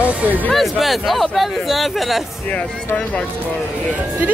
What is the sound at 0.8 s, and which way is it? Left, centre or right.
Speech, centre.